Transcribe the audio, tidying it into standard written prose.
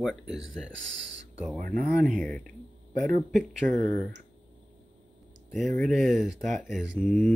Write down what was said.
What is this going on here? Better picture. There it is. That is